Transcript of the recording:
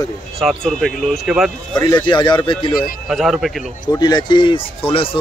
700 रुपये किलो। उसके बाद बड़ी इलायची 1000 रुपये किलो है। 1000 रुपये किलो। छोटी इलायची 1600।